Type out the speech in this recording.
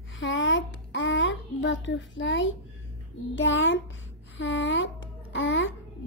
Had a butterfly. Dan had a.